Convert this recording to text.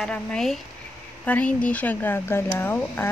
Para hindi siya gagalaw.